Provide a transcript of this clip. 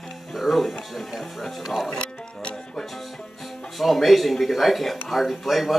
The early ones didn't have frets at all. Right. Which is so amazing because I can't hardly play one.